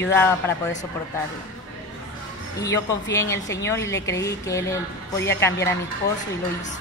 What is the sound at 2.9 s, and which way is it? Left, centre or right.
A woman's voice, centre.